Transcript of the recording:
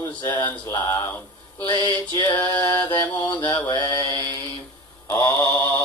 Thousands loudly cheer them on the way.